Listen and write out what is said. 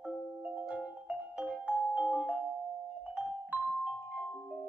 (no speech)